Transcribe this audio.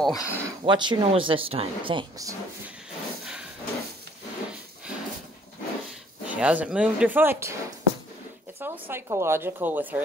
Watch your nose this time. Thanks. She hasn't moved her foot. It's all psychological with her.